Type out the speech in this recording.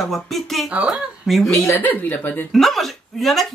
Voix pétée. Ah ouais? Mais oui. Mais il a dead ou il a pas dead? Non, moi, il y en a qui.